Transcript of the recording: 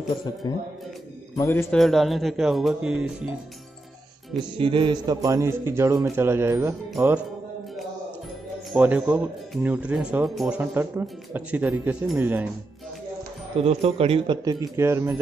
कर सकते हैं। मगर इस तरह डालने से क्या होगा कि सीधे इसका पानी इसकी जड़ों में चला जाएगा और पौधे को न्यूट्रिएंट्स और पोषण तत्व अच्छी तरीके से मिल जाएंगे। तो दोस्तों, कढ़ी पत्ते की केयर में।